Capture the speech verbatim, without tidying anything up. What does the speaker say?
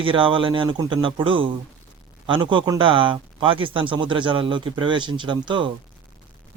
రావాలని అనుకుంటున్నప్పుడు అనుకోకుండా పాకిస్తాన్ సముద్ర జలాల్లోకి ప్రవేశించడంతో.